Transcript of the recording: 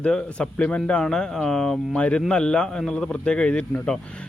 ഇത് സപ്ലിമെൻ്റാണ്, മരുന്നല്ല എന്നുള്ളത് പ്രത്യേകം എഴുതിയിട്ടുണ്ട് കേട്ടോ.